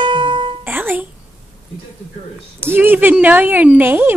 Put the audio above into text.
Ellie. You even know your name.